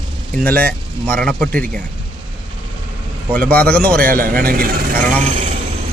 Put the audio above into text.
ഇന്നലെ മരണപ്പെട്ടിരിക്കുകയാണ്. കൊലപാതകം എന്ന് പറയാമല്ലോ വേണമെങ്കിൽ. കാരണം